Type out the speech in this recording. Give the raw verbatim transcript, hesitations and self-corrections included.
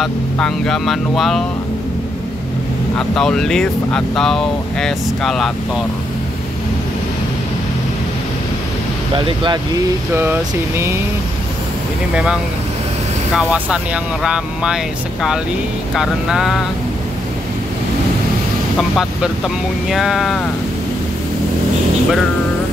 Tangga manual atau lift atau eskalator. Balik lagi ke sini, ini memang kawasan yang ramai sekali karena tempat bertemunya ber.